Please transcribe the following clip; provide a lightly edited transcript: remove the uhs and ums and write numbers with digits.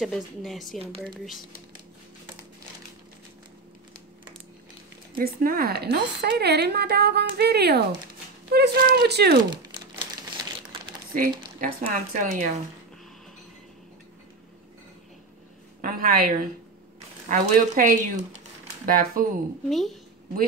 Ketchup is nasty on burgers. It's not. And don't say that in my doggone video. What is wrong with you? See, that's why I'm telling y'all. I'm hiring. I will pay you by food. Me?